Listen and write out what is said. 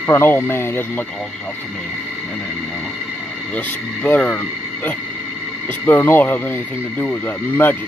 For an old man, he doesn't look old enough for me. And then, this better not have anything to do with that magic.